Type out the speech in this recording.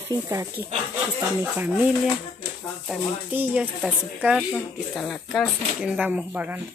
Finca aquí está mi familia, está mi tío, está su carro, aquí está la casa, aquí andamos vagando.